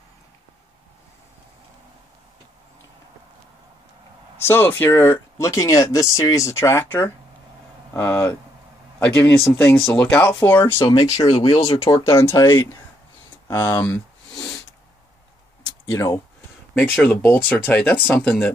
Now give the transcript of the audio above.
So if you're looking at this series of tractor, I've given you some things to look out for. So make sure the wheels are torqued on tight. You know, make sure the bolts are tight. That's something that